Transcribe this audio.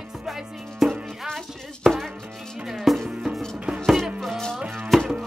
Rising from the ashes, Dark Venus. Beautiful, beautiful.